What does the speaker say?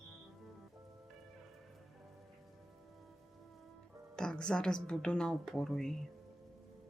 Так, зараз буду на опору її.